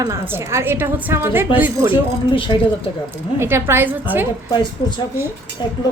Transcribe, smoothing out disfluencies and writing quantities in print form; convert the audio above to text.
আছে। আর এটা হচ্ছে আমাদের 2 ভরি। অনলি 60,000 টাকা আপু। হ্যাঁ, এটা প্রাইস হচ্ছে, এটা প্রাইস পড়ছে আপু 1।